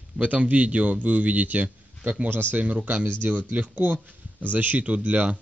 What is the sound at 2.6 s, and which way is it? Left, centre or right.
A man's voice, right.